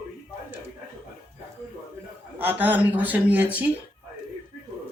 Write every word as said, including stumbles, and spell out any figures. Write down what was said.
আদা আমি ঘষে নিয়েছি।